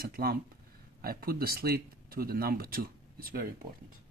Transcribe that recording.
Lamp, I put the slit to the number 2. It's very important.